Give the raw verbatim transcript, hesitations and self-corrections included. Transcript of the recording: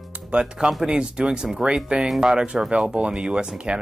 But the company's doing some great things. Products are available in the U S and Canada.